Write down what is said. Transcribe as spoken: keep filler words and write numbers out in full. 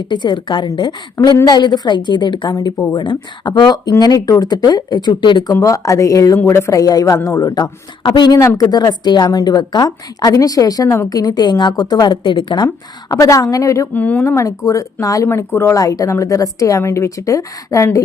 ഇട്ട് ചേർക്കാറുണ്ട്. നമ്മൾ എന്തായാലും ഇത് ഫ്രൈ ചെയ്തെടുക്കാൻ വേണ്ടി പോവുകയാണ്. അപ്പോൾ ഇങ്ങനെ ഇട്ട് കൊടുത്തിട്ട് ചുട്ടിയെടുക്കുമ്പോൾ അത് എള്ളും കൂടെ ഫ്രൈ ആയി വന്നോളൂ കേട്ടോ. അപ്പോൾ ഇനി നമുക്കിത് റെസ്റ്റ് ചെയ്യാൻ വേണ്ടി വെക്കാം. അതിനുശേഷം നമുക്കിനി തേങ്ങാക്കൊത്ത് വറുത്തെടുക്കണം. അപ്പോൾ അത് അങ്ങനെ ഒരു മൂന്ന് മണിക്കൂർ നാല് മണിക്കൂറോളായിട്ട് നമ്മളിത് റെസ്റ്റ് ചെയ്യാൻ വേണ്ടി വെച്ചിട്ട് രണ്ടില്ല.